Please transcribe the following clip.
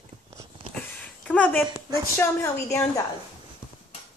Come on, babe. Let's show them how we down dog.